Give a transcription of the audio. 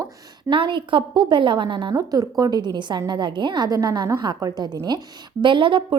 ನಾನು ಈ ಕಪ್ಪು ಬೆಲ್ಲವನ್ನು ನಾನು ತುರ್ಕೊಂಡಿದ್ದೀನಿ ಸಣ್ಣದಾಗಿ, ಅದನ್ನು ನಾನು ಹಾಕ್ಕೊಳ್ತಾ ಇದ್ದೀನಿ. ಬೆಲ್ಲದ ಪುಡಿ.